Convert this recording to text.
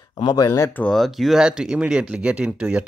mobile network, you had to immediately get into your